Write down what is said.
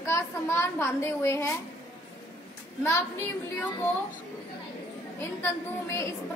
का सामान बांधे हुए हैं। मैं अपनी उंगलियों को इन तंतुओं में इस।